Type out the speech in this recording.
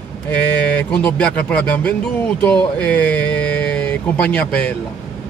Kondogbia poi l'abbiamo venduto e compagnia bella.